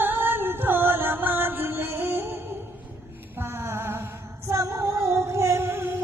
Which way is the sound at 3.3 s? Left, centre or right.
Right.